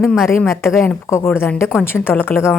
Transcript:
మరీ మెత్తగా ఎనుపుకోకూడదండి, కొంచెం తొలకలుగా.